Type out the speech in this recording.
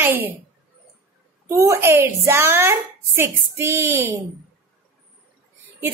9. 2 8 are 16.